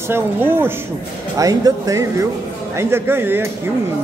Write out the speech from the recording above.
Isso é um luxo. Ainda tem, viu? Ainda ganhei aqui um.